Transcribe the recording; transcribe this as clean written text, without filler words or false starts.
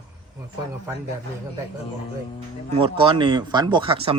งวดก่อนก็ฝันแบบนี้ก็ได้ก็บอกเลย งวดก่อนนี่ฝันบ่คักซ้ำ